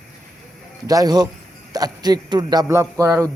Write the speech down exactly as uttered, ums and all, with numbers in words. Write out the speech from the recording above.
যাই হোক, তার একটু ডেভেলপ করার।